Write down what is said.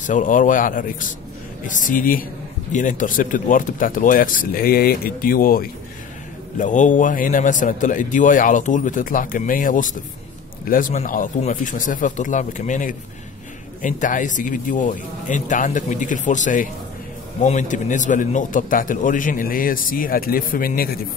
تساوي ال R y على R x. ال C دي ال intercepted part بتاعت ال y axis اللي هي إيه؟ ال dy. لو هو هنا مثلا طلع ال dy على طول بتطلع كمية positive، لازما على طول مفيش مسافة بتطلع بكمية negative. انت عايز تجيب ال dy، انت عندك مديك ال force اهي، moment بالنسبة للنقطة بتاعت ال origin اللي هي ال C هتلف بال negative.